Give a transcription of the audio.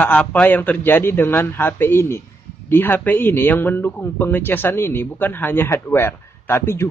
Apa yang terjadi dengan HP ini? Di HP ini yang mendukung pengecasan ini bukan hanya hardware, tapi juga.